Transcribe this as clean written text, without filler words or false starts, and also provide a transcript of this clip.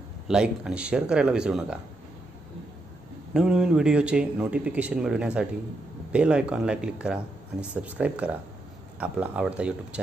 Like आणि share करायला विसरू नका. नवीन नवीन व्हिडिओचे नोटिफिकेशन मिळवण्यासाठी बेल आयकॉनला क्लिक करा आणि सबस्क्राईब करा आपला आवडता यूट्यूब चॅनल.